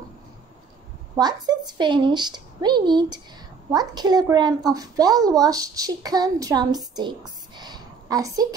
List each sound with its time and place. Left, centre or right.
1.1 s a woman's voice: centre